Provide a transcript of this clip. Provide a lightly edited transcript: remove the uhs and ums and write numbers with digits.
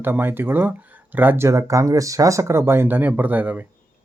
ಮಾಹಿತಿಗಳು ರಾಜ್ಯದ ಕಾಂಗ್ರೆಸ್ ಶಾಸಕರ ಬಾಯಿಂದಾನೇ ಬರ್ತಾ ಇದ್ದಾವೆ.